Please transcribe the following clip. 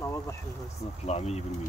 أوضح. نطلع 100%.